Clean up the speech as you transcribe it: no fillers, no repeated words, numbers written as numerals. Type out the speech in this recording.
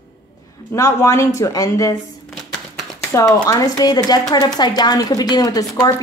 Not wanting to end this. So honestly, the Death card upside down, you could be dealing with a Scorpio.